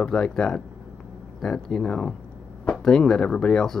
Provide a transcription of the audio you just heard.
of like that, you know, thing that everybody else